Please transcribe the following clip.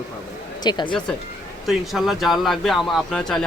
পাবেন। ঠিক আছে। ঠিক আছে, তো ইনশাল্লাহ যার লাগবে আপনারা চাইলে।